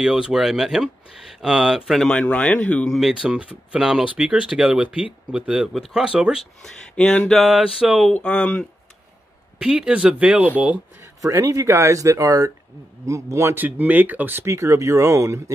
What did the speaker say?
Is where I met him. A friend of mine, Ryan, who made some phenomenal speakers together with Pete with the crossovers. And so Pete is available for any of you guys that want to make a speaker of your own.